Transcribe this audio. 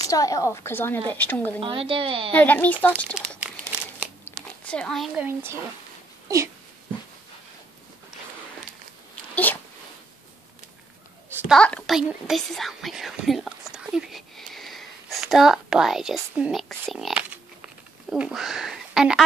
Start it off because I'm a bit stronger than you. I want to do it. No, let me start it off. So I am going to start by, this is how I filmed it last time. Start by just mixing it. Ooh. And